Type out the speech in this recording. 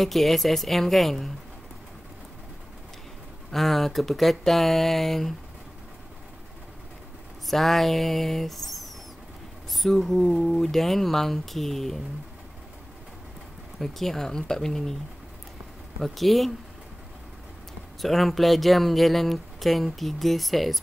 KSSM kan. Kepekatan, saiz, suhu dan mangkin. Okey, empat benda ni. Okey. Seorang pelajar menjalankan tiga set.